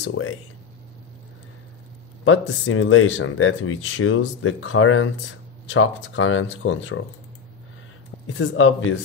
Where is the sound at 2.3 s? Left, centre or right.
Left.